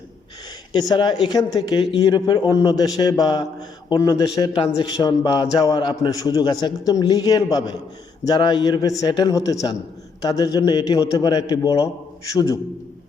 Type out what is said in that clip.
এছাড়া এখান থেকে ইউরোপের অন্য দেশে বা অন্য দেশে ট্রানজেকশন বা যাওয়ার আপনার সুযোগ আছে একদম লিগেলভাবে। যারা ইউরোপে সেটেল হতে চান, তাদের জন্য এটি হতে পারে একটি বড় সুযোগ।